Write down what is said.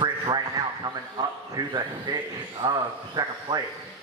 Chris right now coming up to the hitch of second place.